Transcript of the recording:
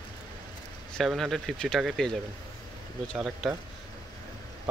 750 টাকায় পেয়ে যাবেন। রয়েছে আরেকটা।